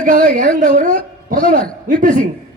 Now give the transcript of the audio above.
இறந்தவர் பிரதமர் விபி சிங்.